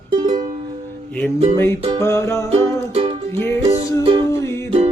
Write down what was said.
என் மேய்ப்பராய் இயேசு.